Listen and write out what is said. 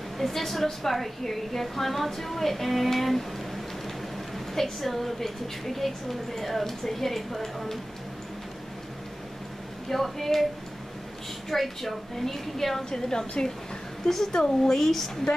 It's this little spot right here. You gotta climb onto it, and it takes a little bit to hit it, but go up here, straight jump, and you can get onto the dumpster. This is the least